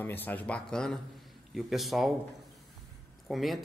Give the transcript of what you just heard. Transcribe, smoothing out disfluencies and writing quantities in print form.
Mensagem bacana. E o pessoal comenta.